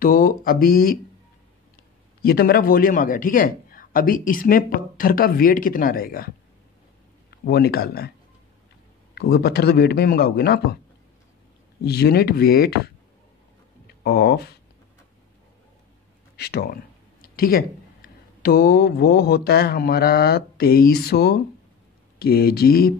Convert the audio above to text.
तो अभी ये तो मेरा वॉल्यूम आ गया, ठीक है। अभी इसमें पत्थर का वेट कितना रहेगा वो निकालना है, क्योंकि पत्थर तो वेट में ही मंगाओगे ना आप। Unit weight of stone, ठीक है, तो वो होता है हमारा 2300 kg।